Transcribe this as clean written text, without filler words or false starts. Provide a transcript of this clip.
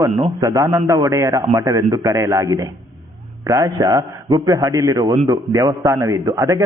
ಸದಾನಂದ ಒಡೆಯರ ಮಠವೆಂದು ಕರೆಯಲಾಗಿದೆ. ಪ್ರಾಯಶಃ ಗುಪ್ಪೆಹಾಡಿಯಲ್ಲಿರುವ ಒಂದು ದೇವಸ್ಥಾನವಿದ್ದು ಅದಕ್ಕೆ.